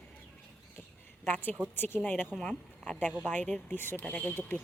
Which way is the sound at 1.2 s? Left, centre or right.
Left.